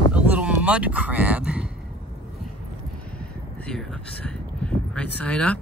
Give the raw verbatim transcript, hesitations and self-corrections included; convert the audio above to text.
A little mud crab. Here, upside, right side up.